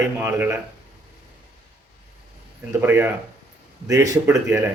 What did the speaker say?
ആളുകളെ എന്താ പറയുക, ദേഷ്യപ്പെടുത്തിയ അല്ലേ?